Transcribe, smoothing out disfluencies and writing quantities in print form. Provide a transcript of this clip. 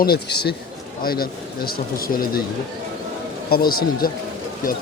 Etkisi aynen esnafın söylediği gibi. Hava ısınınca fiyat.